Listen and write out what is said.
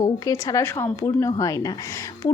বউকে ছাড়া সম্পূর্ণ হয় না।